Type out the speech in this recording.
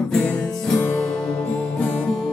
Del sol.